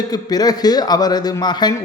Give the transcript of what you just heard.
பிறகு அவரது மகன்.